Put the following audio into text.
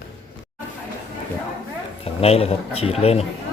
ข้างในเลยครับ ฉีดเลยนะ